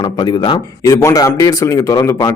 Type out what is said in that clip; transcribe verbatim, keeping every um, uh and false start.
பதிவு தான். இது போன்ற அப்டேட்ஸ் நீங்கள் தொடர்ந்து பார்க்க.